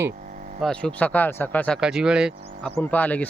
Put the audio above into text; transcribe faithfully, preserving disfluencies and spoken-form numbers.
हा, शुभ सकाळ. सकाळ सकाळची वेळ आहे. आपण पाहिलं की.